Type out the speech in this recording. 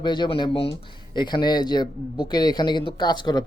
পেয়ে যাবেন এবং এখানে যে বুকের এখানে কিন্তু কাজ করা।